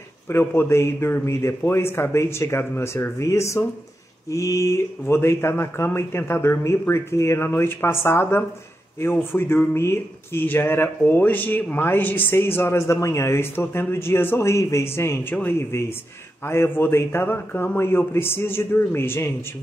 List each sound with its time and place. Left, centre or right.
0.3 s speech: left
16.4 s speech: left